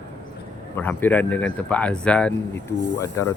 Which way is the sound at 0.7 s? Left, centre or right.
Centre.